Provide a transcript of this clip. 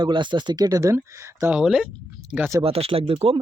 আস্তে আস্তে কেটে দেন, তাহলে গাছে বাতাস লাগবে কম।